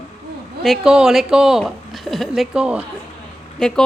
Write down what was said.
เลโก้เลโก้ เลโก้ เลโก้